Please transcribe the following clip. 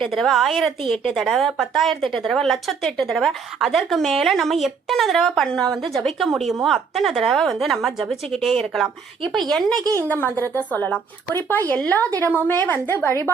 தடவை, 1008 தடவை, 10,008 தடவை, 1,00,008 தடவை, அதற்கு மேலே நம்ம எத்தனை தடவை பண்ண வந்து ஜபிக்க முடியுமோ அத்தனை தடவை வந்து நம்ம ஜபிச்சுக்கிட்டே இருக்கலாம். இப்போ என்னைக்கு இந்த மந்திரத்தை சொல்லலாம்? குறிப்பாக எல்லா தினமுமே வந்து வழிபாடு.